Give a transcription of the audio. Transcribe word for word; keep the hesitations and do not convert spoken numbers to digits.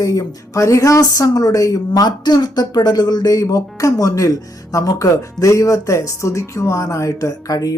പരിഹാസങ്ങളുടെയും മാറ്റി നിർത്തപ്പെടലുകളുടെയും ഒക്കെ മുന്നിൽ നമുക്ക് ദൈവത്തെ സ്തുതിക്കുവാനായിട്ട് കഴിയും.